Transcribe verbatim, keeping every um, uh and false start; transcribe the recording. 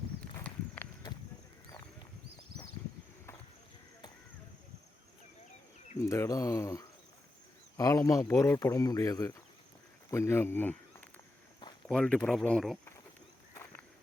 இந்த இடம் ஆழமாக போர்வெல் போட முடியாது, கொஞ்சம் குவாலிட்டி ப்ராப்ளம் வரும்.